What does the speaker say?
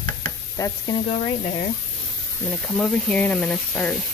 That's gonna go right there. I'm gonna come over here and I'm gonna start